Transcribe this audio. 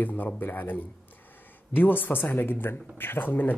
بإذن رب العالمين. دي وصفة سهلة جدا، مش هتاخد منك.